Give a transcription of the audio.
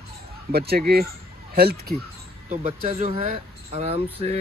बच्चे की हेल्थ की। तो बच्चा जो है आराम से।